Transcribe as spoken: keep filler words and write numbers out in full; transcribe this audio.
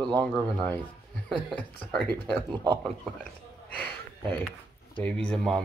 Bit longer of a night. It's already been long, but hey, babies and mom.